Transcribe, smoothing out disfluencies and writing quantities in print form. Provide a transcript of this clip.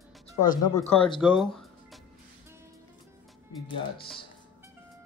As far as number cards go, we got